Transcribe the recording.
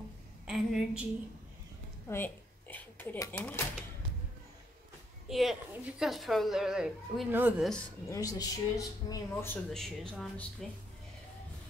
Energy. Wait, if we put it in. Yeah, you guys probably are like, we know this. There's the shoes. I mean, most of the shoes, honestly.